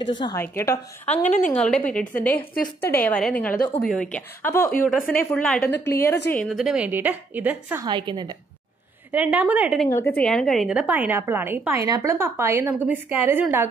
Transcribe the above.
ഇത് സഹായിക്കും കേട്ടോ. അങ്ങനെ നിങ്ങളുടെ പീരീഡ്സിൻ്റെ 5th day വരെ നിങ്ങളത് ഉപയോഗിക്കുക. അപ്പോൾ യൂട്രസിനെ ഫുള്ളായിട്ടൊന്ന് ക്ലിയർ ചെയ്യുന്നതിന് വേണ്ടിയിട്ട് ഇത് സഹായിക്കുന്നുണ്ട്. രണ്ടാമതായിട്ട് നിങ്ങൾക്ക് ചെയ്യാൻ കഴിയുന്നത് പൈനാപ്പിളാണ്. ഈ പൈനാപ്പിളും പപ്പായയും നമുക്ക് മിസ്കാരേജ് ഉണ്ടാക്കും.